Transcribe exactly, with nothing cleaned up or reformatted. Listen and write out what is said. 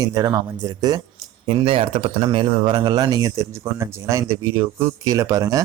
இந்த இடம் அமைஞ்சிருக்கு. இந்த இடத்த பற்றின மேலும் விவரங்கள்லாம் நீங்கள் தெரிஞ்சுக்கணும்னு நினச்சிங்கன்னா இந்த வீடியோவுக்கு கீழே பாருங்கள்.